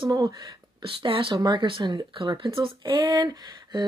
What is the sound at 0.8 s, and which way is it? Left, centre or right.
Speech, right.